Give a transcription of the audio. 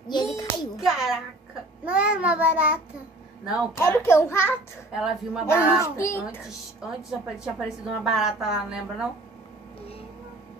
E ele caiu. Caraca! Não era uma barata. Não, era o quê? Um rato? Ela viu uma barata. Antes já tinha aparecido uma barata lá, não lembra não?